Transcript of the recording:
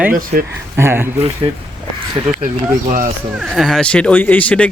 হ্যাঁ। ভিতরে শেড, সেটাও সেরকম করে করা আছে। হ্যাঁ, শেড ওই এই শেডে।